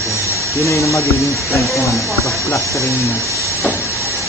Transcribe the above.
Yun na yung magiging strength ng ano. Tapos plastering na.